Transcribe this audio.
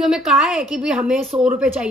में कहा है कि भी हमें 100 रुपए चाहिए।